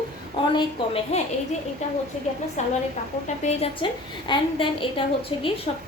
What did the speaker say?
অনেক কমে। হ্যাঁ, এই যে এটা হচ্ছে কি আপনার সালোয়ারের কাপড়টা পেয়ে যাচ্ছেন। অ্যান্ড then এটা হচ্ছে গিয়ে সব।